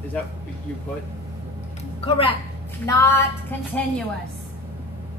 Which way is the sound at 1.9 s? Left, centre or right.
Centre.